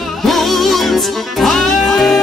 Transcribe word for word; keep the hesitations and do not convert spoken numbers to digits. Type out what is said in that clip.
Mulți ani!